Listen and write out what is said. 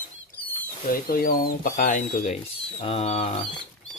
So ito yung pakain ko, guys.